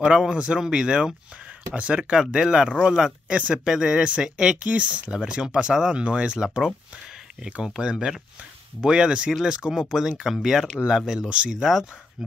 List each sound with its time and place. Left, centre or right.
0.0 s speech: right
2.1 s speech: centre
4.6 s speech: right
5.1 s speech: centre
7.6 s speech: centre
10.3 s speech: centre
10.9 s speech: centre
11.5 s speech: centre